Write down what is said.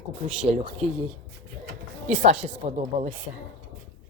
Куплю ще легкі їй. І Саші сподобалися.